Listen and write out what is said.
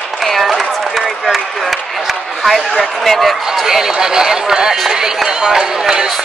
And it's very, very good. And I highly recommend it to anybody. And we're actually looking at buying another.